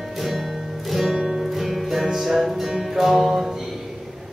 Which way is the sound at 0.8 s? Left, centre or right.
Centre.